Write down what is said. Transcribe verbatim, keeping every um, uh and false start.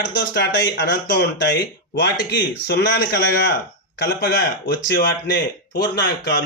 ఒకటితో స్టార్ట్ అయ్యి అనంతం ఉంటాయి. వాటికి సున్నాని కలగా కలపగా వచ్చే వాటినే పూర్ణాంకాలు.